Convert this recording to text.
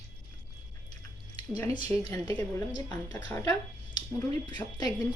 জানি সেই ধ্যান থেকে বললাম যে পান্তা খাওয়াটা মোটামুটি সপ্তাহে একদিন।